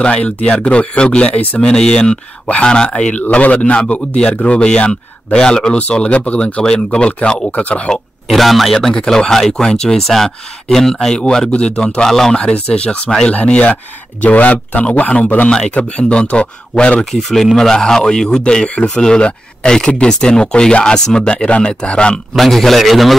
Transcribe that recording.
Israa'il diyaargarow xoog leh ay sameynayeen, waxaana ay labada dhinacba u diyaargaroobayaan dagaal culus oo laga baqdan qabay in gobolka uu ka qarxo. Iiraan ayaa dhanka kale waxa ay ku hanjabaysaa in ay u argudi doonto, Allah u naxariistay, Sheekh Ismaaciil Haniya, jawaabtan ugu xanuun badanna ay ka bixin doonto weerarkii fulaynimada ahaa oo Yuhuudda iyo xulufadooda ay ka geysteen waqooyiga caasimadda Iiraan ee Tahraan. Dhanka kale, ciidamada.